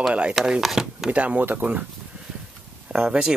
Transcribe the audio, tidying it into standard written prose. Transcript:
Ovella ei tarvitse mitään muuta kuin vesi.